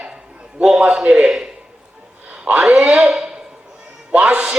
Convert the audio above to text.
गोमासने rate आणि 500.